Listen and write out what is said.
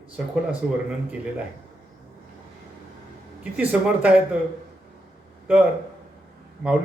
सखोल असं वर्णन केलेलं आहे. किती समर्थ आहेत तर माऊली.